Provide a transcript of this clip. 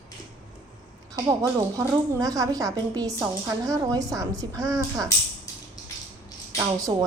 เขาบอกว่าหลวงพ่อรุ่งนะคะพี่ขาเป็นปี 2535 ค่ะ เก่าสวย